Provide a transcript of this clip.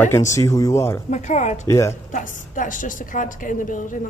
I can see who you are. My card? Yeah. That's just a card to get in the building.